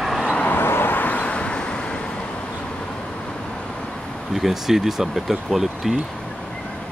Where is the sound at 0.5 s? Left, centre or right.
Left.